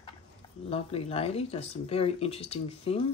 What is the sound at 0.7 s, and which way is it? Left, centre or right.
Speech, left.